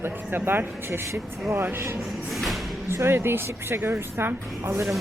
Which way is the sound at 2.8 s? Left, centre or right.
Right.